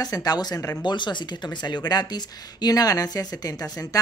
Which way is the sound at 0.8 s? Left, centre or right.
Left.